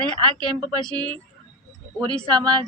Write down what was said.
અને આ કેમ્પ પછી ઓરિસ્સામાં.